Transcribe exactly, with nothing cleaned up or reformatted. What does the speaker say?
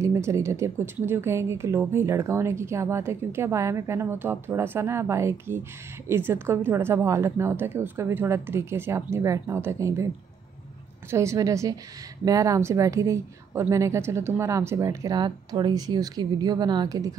में चली जाती है। अब कुछ मुझे कहेंगे कि लो भाई लड़का होने की क्या बात है, क्योंकि अबाया में पहना हो तो आप थोड़ा सा ना अबाये की इज़्ज़त को भी थोड़ा सा बहाल रखना होता है कि उसको भी थोड़ा तरीके से आपने बैठना होता है कहीं पे। सो इस वजह से मैं आराम से बैठी रही और मैंने कहा चलो तुम आराम से बैठ के रात थोड़ी सी उसकी वीडियो बना के दिखा।